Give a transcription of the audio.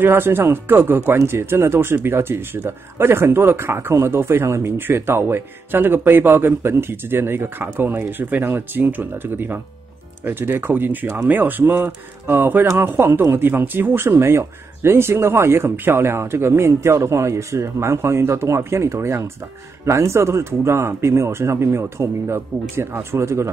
就它身上各个关节真的都是比较紧实的，而且很多的卡扣呢都非常的明确到位，像这个背包跟本体之间的一个卡扣呢也是非常的精准的，这个地方，直接扣进去啊，没有什么会让它晃动的地方，几乎是没有。人形的话也很漂亮啊，这个面雕的话呢也是蛮还原到动画片里头的样子的，蓝色都是涂装啊，并没有身上并没有透明的部件啊，除了这个软。